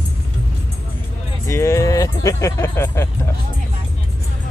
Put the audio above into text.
예.